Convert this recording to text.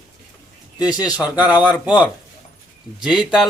23-এ সরকার hour পর যেই তার।